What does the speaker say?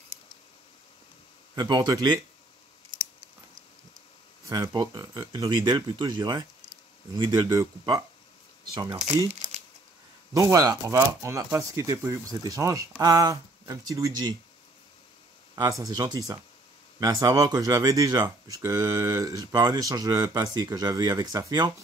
Un porte-clés. Enfin, une ridelle plutôt, je dirais. Une ridelle de Koopa. Sur merci. Donc voilà, on n'a pas ce qui était prévu pour cet échange. Ah, un petit Luigi. Ah, ça c'est gentil ça. Mais à savoir que je l'avais déjà, puisque par un échange passé que j'avais eu avec Saphir.